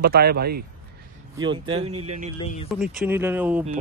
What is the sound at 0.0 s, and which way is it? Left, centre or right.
Speech, right.